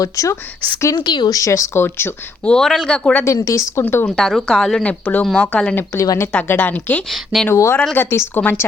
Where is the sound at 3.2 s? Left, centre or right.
Left.